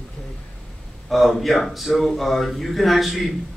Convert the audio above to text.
Yeah, so you can actually